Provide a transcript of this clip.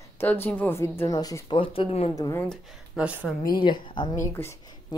Todos envolvidos do nosso esporte, todo mundo do mundo, nossa família, amigos.